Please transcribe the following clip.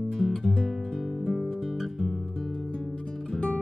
(no speech)